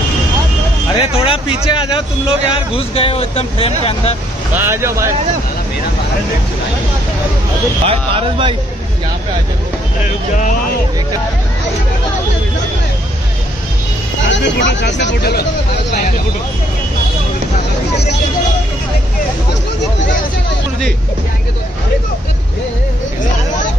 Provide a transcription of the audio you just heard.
अरे थोड़ा पीछे आ जाओ तुम लोग यार, घुस गए हो एकदम फ्रेम के अंदर। भाई आ जाओ भाई। भाई पारस भाई यहाँ पे आ जाओ। अरे रुक जाओ। साथ में फोटो, साथ में फोटो, साथ में फोटो। जी।